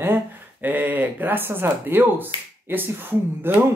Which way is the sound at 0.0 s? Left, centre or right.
Right.